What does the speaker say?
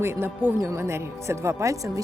Ми наповнюємо енергію. Це два пальці.